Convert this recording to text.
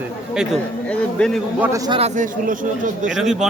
এই তো। এই যে বেনি বটেশ্বর আছে 1600 1400। এটা কি?